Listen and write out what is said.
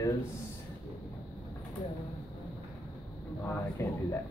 Is I can't do that.